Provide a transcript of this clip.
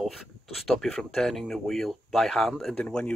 To stop you from turning the wheel by hand, and then when you